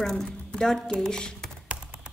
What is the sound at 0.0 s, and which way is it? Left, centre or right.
Speech, centre.